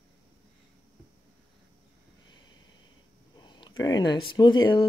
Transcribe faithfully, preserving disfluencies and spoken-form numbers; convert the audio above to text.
Very nice. Smoothie.